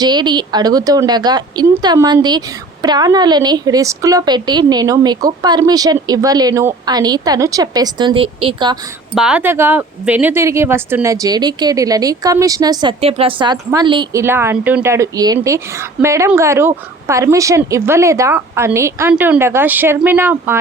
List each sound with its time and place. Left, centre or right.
0.0 s speech: centre
9.1 s speech: centre